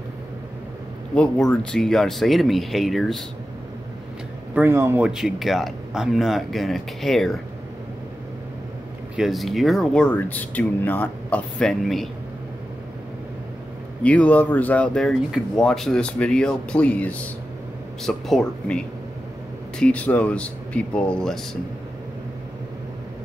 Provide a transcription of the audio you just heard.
What words do you gotta say to me, haters? Bring on what you got. I'm not gonna care. Because your words do not offend me. You lovers out there, you could watch this video, please support me. Teach those people a lesson.